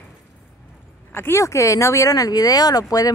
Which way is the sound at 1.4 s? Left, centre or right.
Left.